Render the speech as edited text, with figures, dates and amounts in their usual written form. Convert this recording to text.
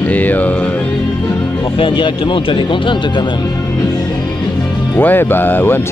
Et Enfin, indirectement, tu as des contraintes quand même. Ouais, bah ouais, un petit.